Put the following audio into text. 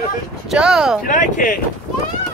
Joe. Do you like it?